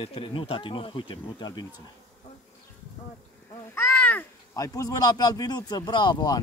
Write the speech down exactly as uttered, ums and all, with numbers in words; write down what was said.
Trei. Nu, tati, nu, uite, uite albinuțele. Ai pus mâna pe albinuță, bravo, Ana.